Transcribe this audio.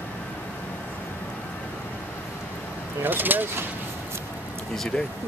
Anything else, you guys? Easy day.